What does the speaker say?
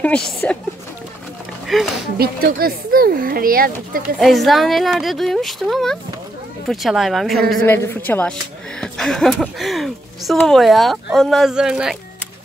Demiştim. Bit tokası da mı var ya? Bit tokası. Eczanelerde duymuştum ama fırçalar varmış ama bizim evde fırça var. Sulu boya. Ondan sonra.